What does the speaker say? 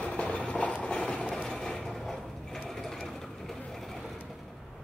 (no speech)